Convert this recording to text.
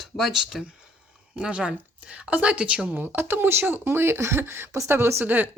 Бачите, на жаль. А знаєте чому? А тому що ми поставили сюди.